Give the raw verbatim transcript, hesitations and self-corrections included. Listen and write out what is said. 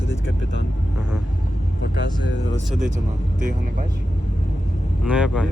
Сидить капітан. Ага. Показує, сидить воно. Ти його не бачиш? Ну, я бачу.